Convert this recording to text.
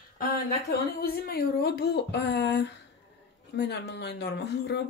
Dakle, oni uzimaju robu, imaju normalno i normalnu robu.